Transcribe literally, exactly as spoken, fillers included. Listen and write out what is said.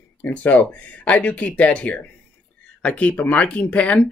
And so I do keep that here. I keep a marking pen.